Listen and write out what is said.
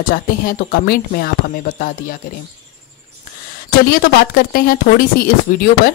चाहते हैं तो कमेंट में आप हमें बता दिया करें। चलिए तो बात करते हैं थोड़ी सी इस वीडियो पर।